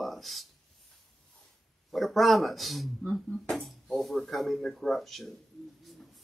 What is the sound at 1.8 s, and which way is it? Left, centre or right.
A man's voice, centre.